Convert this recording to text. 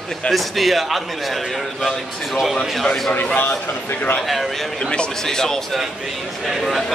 This is the admin area as well. You can see they're all working very, very hard trying to figure out area. The missing source TV.